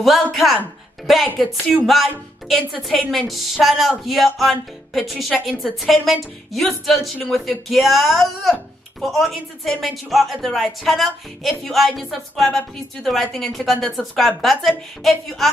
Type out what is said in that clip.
Welcome back to my entertainment channel here on Patricia Entertainment. You still chilling with your girl. For all entertainment, you are at the right channel. If you are a new subscriber, please do the right thing and click on that subscribe button. If you are